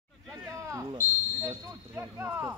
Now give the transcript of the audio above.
Pula, Gorca, prva.